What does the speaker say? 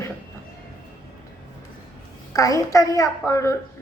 शकता. काहीतरी आपण.